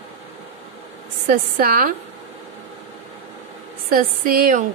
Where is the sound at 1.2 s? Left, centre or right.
Right.